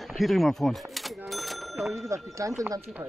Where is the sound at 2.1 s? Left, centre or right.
Right.